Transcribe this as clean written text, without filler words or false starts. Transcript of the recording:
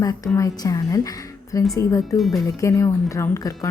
Back to my channel, friends. ಇವತ್ತು ಬೆಳಗ್ಗೆನೇ ಒಂದು ರೌಂಡ್ ಕರ್ಕೊಂಡು.